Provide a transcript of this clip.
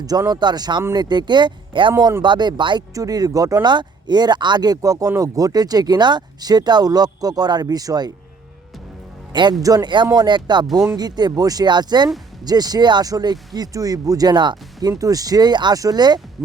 জনতার সামনে থেকে এমনভাবে বাইক চুরির ঘটনা এর আগে কখনো ঘটেছে কিনা সেটাও লক্ষ্য করার বিষয়। একজন এমন একটা ভঙ্গিতে বসে আছেন যে সে আসলে কিছুই বুঝে না, কিন্তু সেই আসলে।